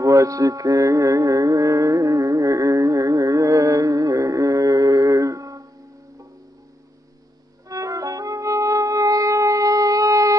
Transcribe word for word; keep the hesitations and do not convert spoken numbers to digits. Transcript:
واچی کرد.